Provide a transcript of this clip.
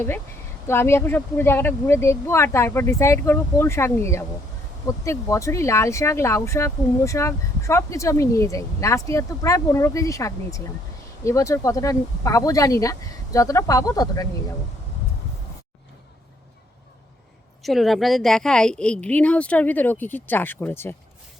তো আমি এখন সব পুরো জায়গাটা ঘুরে দেখবো আর তারপর ডিসাইড করবো কোন শাক নিয়ে যাব। প্রত্যেক বছরই লাল শাক, লাউ শাক, কুমড়ো শাক সব কিছু আমি নিয়ে যাই। লাস্ট ইয়ার তো প্রায় 15 কেজি শাক নিয়েছিলাম। এবছর কতটা পাবো জানি না, যতটা পাবো ততটা নিয়ে যাব। চলুন আপনাদের দেখাই এই গ্রিন হাউসটার ভিতরেও কী কী চাষ করেছে।